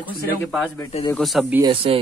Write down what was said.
चूल्हे के पास बैठे देखो सब भी ऐसे।